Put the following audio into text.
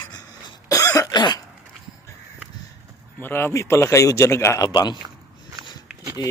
Marami pala kayo dyan nag-aabang.